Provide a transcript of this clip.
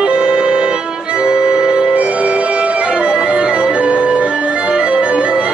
(no speech)